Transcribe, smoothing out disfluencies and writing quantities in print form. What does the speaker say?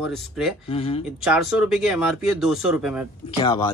और स्प्रे 400 रुपए की MRP है, 200 रुपए में। क्या बात।